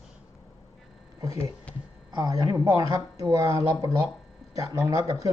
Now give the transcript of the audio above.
โอเค อย่างที่ผมบอกนะครับ ตัว ROM ปลดล็อกจะรองรับกับเครื่อง